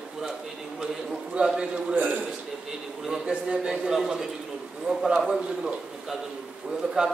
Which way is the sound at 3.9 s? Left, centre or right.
Centre.